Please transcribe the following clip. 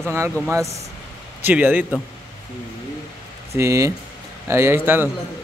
Son algo más chiviadito. Sí. Sí, ahí está.